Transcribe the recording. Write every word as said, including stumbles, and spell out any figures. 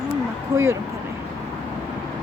Tamam mı? Koyuyorum parayı.